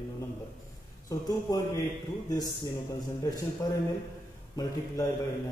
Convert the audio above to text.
Number. So 2.82 this concentration per ml multiply by